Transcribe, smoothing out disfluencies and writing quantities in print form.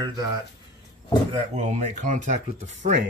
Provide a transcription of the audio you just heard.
That will make contact with the frame.